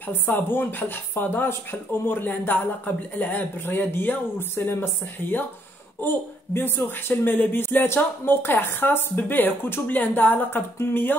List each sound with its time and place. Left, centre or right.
0.0 s a woman's voice: left